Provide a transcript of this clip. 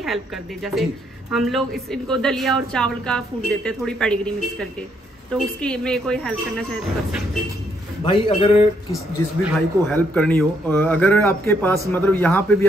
Help कर दे। जैसे हम लोग इनको दलिया और चावल का फूड देते हैं थोड़ी पेडिग्री मिक्स करके, तो उसकी में कोई हेल्प करना चाहे तो कर सकते हैं। भाई अगर जिस भी भाई को हेल्प करनी हो, अगर आपके पास मतलब यहाँ पे भी।